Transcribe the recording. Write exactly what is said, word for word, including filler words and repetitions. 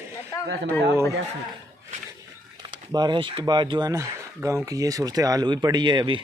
तो बारिश के बाद जो है ना गांव की ये सूरत हाल हुई पड़ी है अभी।